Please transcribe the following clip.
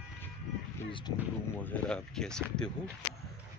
Visiting room वगैरह आप कह सकते हो।